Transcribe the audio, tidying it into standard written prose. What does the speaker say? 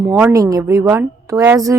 Morning everyone. তো as